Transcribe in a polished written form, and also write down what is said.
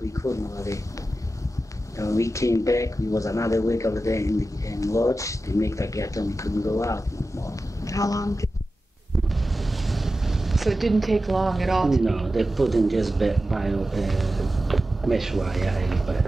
We couldn't over there. And when we came back, we was another week over there in Lodz. They make the ghetto and we couldn't go out no more. How long? So it didn't take long at all to No, they put in just by mesh wire.